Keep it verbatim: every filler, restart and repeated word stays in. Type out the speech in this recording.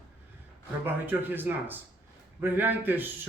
Про багатьох із нас. Ви гляньте, що.